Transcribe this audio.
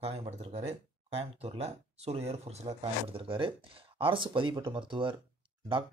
காயம்படுத்திருக்காரு. கோயம்புத்தூரில் சூலூர் ஏர்ஃபோர்ஸில் காயம்படுத்திருக்காரு. அரசு பதிவு பெற்ற மருத்துவர் டாக்டர்.